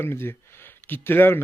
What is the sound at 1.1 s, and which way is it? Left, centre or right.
Speech, left.